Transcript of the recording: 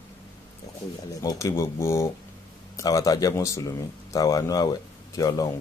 Ẹ kú ìyálẹ̀ta. Mo kí gbogbo àwa tá a jẹ́ mùsùlùmí tá a wà nú àwẹ̀, kí Ọlọ́run.